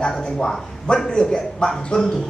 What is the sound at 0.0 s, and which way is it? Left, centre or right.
Speech, left.